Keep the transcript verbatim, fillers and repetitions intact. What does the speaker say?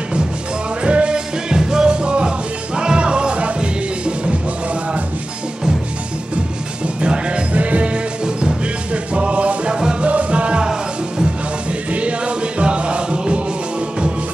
Valente, sou forte na hora de combate. Me arrependo de ser pobre abandonado, não queria me dar valor.